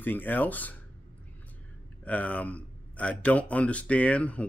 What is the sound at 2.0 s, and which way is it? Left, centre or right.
A man's voice, centre.